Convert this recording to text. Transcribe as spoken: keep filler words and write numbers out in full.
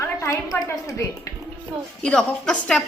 చాలా టైం పట్టేస్తుంది. సో ఇది ఒక్కొక్క స్టెప్.